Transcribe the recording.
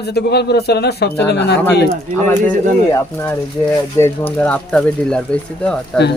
যেহেতু গোপালপুরে চলে না, সব চলে মানে আর কি। আমাদের আপনার এই যে দেশবন্ধুর আফতাবে ডিলার পেয়েছি তো, তার।